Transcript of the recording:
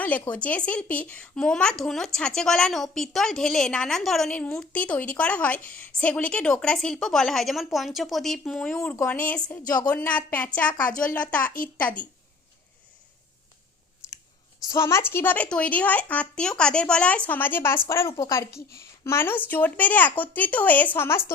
লেখো। যে শিল্পী মোমা ধুনোর ছাঁচে গলানো পিতল ঢেলে নানান ধরনের মূর্তি তৈরি করা হয় সেগুলিকে ডোকরা শিল্প বলা হয়, যেমন পঞ্চপ্রদীপ, ময়ূর, গণেশ, জগন্নাথ, পেঁচা, কাজললতা ইত্যাদি। সমাজ কিভাবে তৈরি হয়? আত্মীয় কাদের বলা হয়? সমাজে বাস করার উপকার কী? মানুষ জোট বেঁধে একত্রিত হয়ে সমাজ।